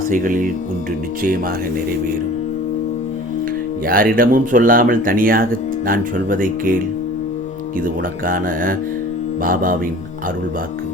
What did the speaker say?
ஆசைகளில் ஒன்று நிச்சயமாக நிறைவேறும். யாரிடமும் சொல்லாமல் தனியாக நான் சொல்வதை கேள். இது உனக்கான பாபாவின் அருள் வாக்கு.